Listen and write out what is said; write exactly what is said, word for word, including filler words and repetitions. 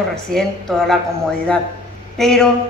Recién toda la comodidad, pero